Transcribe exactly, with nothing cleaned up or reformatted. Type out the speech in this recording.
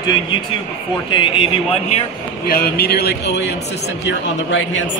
Doing YouTube four K A V one here. We have a Meteor Lake O E M system here on the right-hand side.